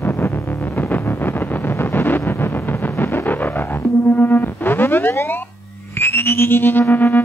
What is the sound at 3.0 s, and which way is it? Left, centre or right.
Music, left.